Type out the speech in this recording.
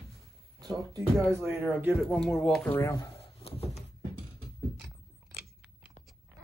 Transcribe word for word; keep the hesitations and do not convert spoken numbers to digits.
Talk to you guys later. I'll give it one more walk around.